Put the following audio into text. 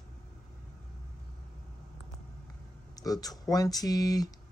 The 20.